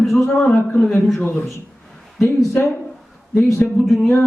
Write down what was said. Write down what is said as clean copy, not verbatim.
Biz o zaman hakkını vermiş oluruz. Değilse bu dünya.